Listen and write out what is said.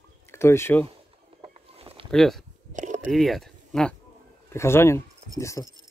Кто еще? Привет. Привет. На, прихожанин. Иди сюда.